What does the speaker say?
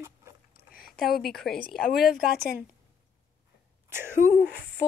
That would be crazy. I would have gotten 2 full.